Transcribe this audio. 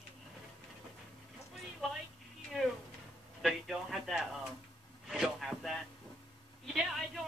Nobody likes you. So you don't have that, you don't have that? Yeah, I don't.